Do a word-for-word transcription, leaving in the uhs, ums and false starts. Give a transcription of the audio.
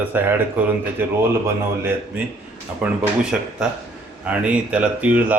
असं ॲड करून त्याचे रोल बनवले आहेत मी, आपण बघू शकता. आणि त्याला तीळ लाव.